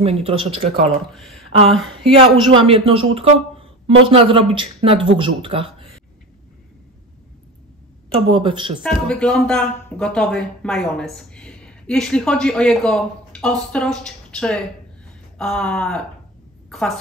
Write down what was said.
Zmieni troszeczkę kolor. A ja użyłam jedno żółtko, można zrobić na dwóch żółtkach. To byłoby wszystko. Tak wygląda gotowy majonez. Jeśli chodzi o jego ostrość czy